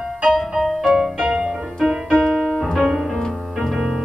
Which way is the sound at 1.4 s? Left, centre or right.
Centre.